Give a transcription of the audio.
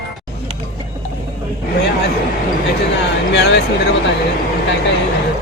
भैया, आज याच्या मेळाव्यासंदर्भात आले, काय काय हे झालं?